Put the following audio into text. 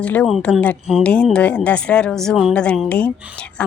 రోజులే ఉంటుందటండి, దసరా రోజు ఉండదండి.